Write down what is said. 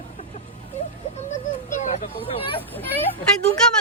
아니, 눈 감아.